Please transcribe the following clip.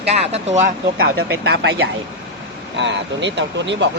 9ถ้าตัวเก่าจะเป็นตาไฟใหญ่ ตัวนี้แต่ตัวนี้บอก